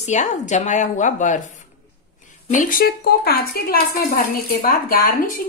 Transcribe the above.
या जमाया हुआ बर्फ। मिल्कशेक को कांच के ग्लास में भरने के बाद गार्निशिंग।